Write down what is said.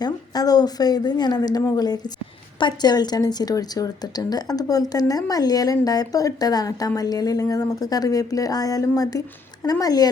അത് ഓഫ് ചെയ്ത് ഞാനതിന്റെ മുകളിലേക്ക് പച്ച വെളിച്ചെണ്ണ ഇച്ചിരി ഒഴിച്ച് കൊടുത്തിട്ടുണ്ട്. അതുപോലെ തന്നെ മല്ലിയില ഉണ്ടായപ്പോൾ ഇട്ടതാണ് കേട്ടോ. മല്ലിയില ഇല്ലെങ്കിൽ നമുക്ക് കറിവേപ്പില ആയാലും മതി. അങ്ങനെ മല്ലിയില.